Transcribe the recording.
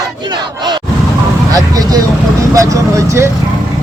আজকে যে উপনির্বাচন হয়েছে,